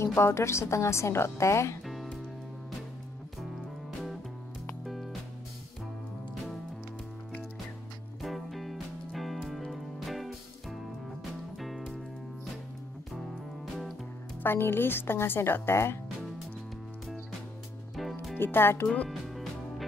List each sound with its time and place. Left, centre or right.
0.0 s a woman's voice: left
8.2 s music: centre
14.4 s speech: left
18.4 s speech: left
19.0 s music: centre